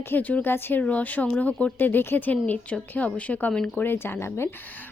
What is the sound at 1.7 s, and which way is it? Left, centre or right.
Speech, left.